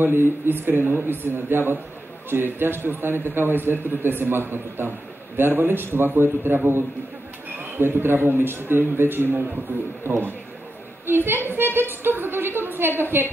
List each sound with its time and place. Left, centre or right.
0.0 s a man's voice: right